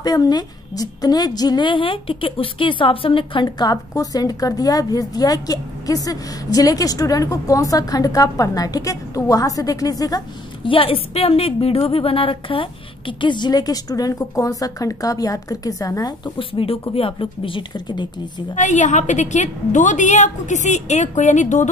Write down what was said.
पे हमने जितने जिले हैं, ठीक है, उसके हिसाब से हमने खंडकाव्य को सेंड कर दिया है, भेज दिया है कि किस जिले के स्टूडेंट को कौन सा खंडकाव्य पढ़ना है, ठीक है, तो वहां से देख लीजिएगा। या इस पे हमने एक वीडियो भी बना रखा है कि किस जिले के स्टूडेंट को कौन सा खंडकाव्य याद करके जाना है, तो उस वीडियो को भी आप लोग विजिट करके देख लीजिएगा। यहाँ पे देखिए दो दिए आपको किसी एक को, यानी दो दो।